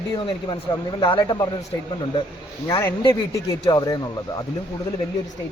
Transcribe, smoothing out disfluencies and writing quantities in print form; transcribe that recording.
ചെയ്യുന്നതെന്ന് എനിക്ക് മനസ്സിലാവുന്നു. ഇവൻ ലാലേട്ടൻ പറഞ്ഞൊരു സ്റ്റേറ്റ്മെന്റ് ഉണ്ട്, ഞാൻ എന്റെ വീട്ടിൽ കയറ്റും അവരെ എന്നുള്ളത്. അതിലും കൂടുതൽ വലിയൊരു